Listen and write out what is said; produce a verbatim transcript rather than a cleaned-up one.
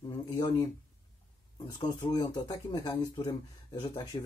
I oni skonstruują to taki mechanizm, w którym, że tak się